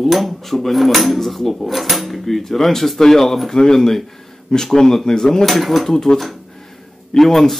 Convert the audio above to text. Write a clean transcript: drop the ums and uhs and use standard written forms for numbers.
Углом, чтобы они могли захлопываться, как видите. Раньше стоял обыкновенный межкомнатный замочек вот тут вот. И он